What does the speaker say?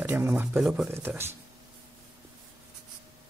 Haríamos más pelo por detrás.